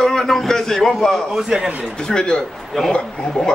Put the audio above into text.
Na wo kɛ sɛ wɔn pa. O si ɛnyɛ ndɛ. Esi wei deɛ. Mo ba.